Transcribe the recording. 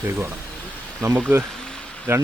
േക്കാണ് നമുക്ക്.